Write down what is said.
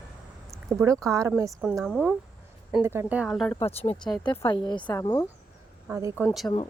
ఇప్పుడు కారం వేసుకుందాము, ఎందుకంటే ఆల్రెడీ పచ్చిమిర్చి అయితే 5 వేసాము, అది కొంచెం.